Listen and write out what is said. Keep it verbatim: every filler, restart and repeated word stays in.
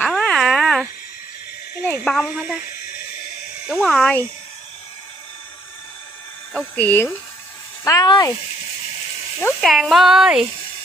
Quá à. Cái này bông hả ta? Đúng rồi. Câu kiển. Ba ơi, nước tràn ba ơi.